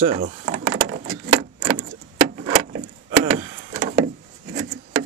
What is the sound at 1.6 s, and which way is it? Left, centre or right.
Vehicle, centre.